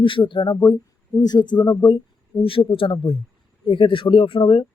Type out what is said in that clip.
1993, 1994, 1995। এক্ষেত্রে সঠিক অপশন হবে।